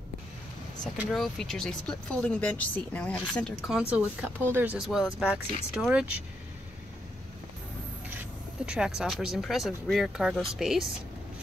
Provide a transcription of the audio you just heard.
Second row features a split folding bench seat. Now we have a center console with cup holders as well as back seat storage. The Trax offers impressive rear cargo space.